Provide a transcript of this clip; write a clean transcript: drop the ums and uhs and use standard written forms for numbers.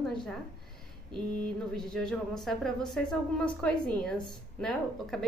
Já. E no vídeo de hoje eu vou mostrar pra vocês algumas coisinhas, né? Eu acabei